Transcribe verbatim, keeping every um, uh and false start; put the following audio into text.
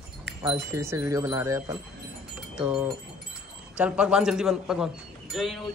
आज फिर से वीडियो बना रहे हैं अपन। तो चल पग बांध, जल्दी बांध, पग बांध।